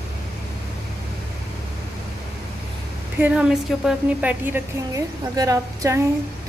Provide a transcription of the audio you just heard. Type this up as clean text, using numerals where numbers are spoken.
फिर हम इसके ऊपर अपनी पैटी रखेंगे। अगर आप चाहें।